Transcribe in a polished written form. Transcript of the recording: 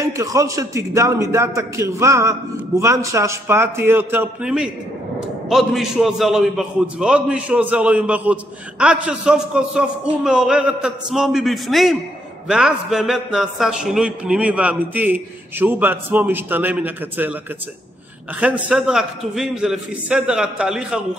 ככל שתגדל מידת הקרבה, מובן שההשפעה תהיה יותר פנימית. עוד מישהו עוזר לו מבחוץ ועוד מישהו עוזר לו מבחוץ, עד שסוף כל סוף הוא מעורר את עצמו מבפנים, ואז באמת נעשה שינוי פנימי ואמיתי שהוא בעצמו משתנה מן הקצה אל הקצה. לכן סדר הכתובים זה לפי סדר התהליך הרוחני.